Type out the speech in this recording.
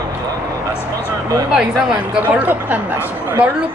뭔가 이상한, 그러니까 텁텁한 맛이. 말로.